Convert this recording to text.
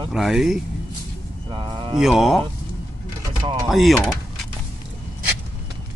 ライ。いいよ。はい、いいよ。